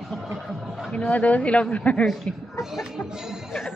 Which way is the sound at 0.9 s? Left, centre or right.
Left.